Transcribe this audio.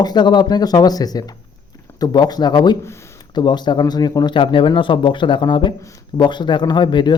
Box দেখাবো আপনাকে সবার শেষে, তো বক্স দেখাবোই। তো বক্স দেখানোর সঙ্গে কোনো চাপ নেবেন না, সব বক্সটা দেখানো হবে। বক্সটা দেখানো হবে ভিডিও।